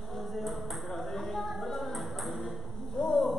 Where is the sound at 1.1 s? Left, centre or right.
Centre.